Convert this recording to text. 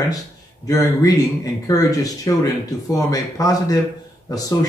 During reading encourages children to form a positive association.